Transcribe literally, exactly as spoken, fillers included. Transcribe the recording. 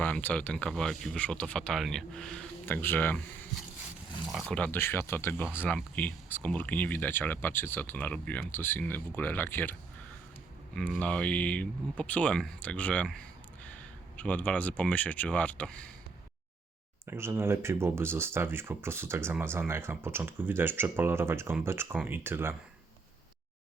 Cały ten kawałek i wyszło to fatalnie. Także no, akurat do światła tego z lampki, z komórki nie widać, ale patrzcie, co tu narobiłem. To jest inny w ogóle lakier. No i popsułem, także trzeba dwa razy pomyśleć, czy warto. Także najlepiej byłoby zostawić po prostu tak zamazane, jak na początku widać, przepolerować gąbeczką i tyle.